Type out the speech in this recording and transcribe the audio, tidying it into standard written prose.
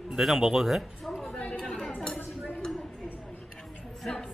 내장 먹어도 돼?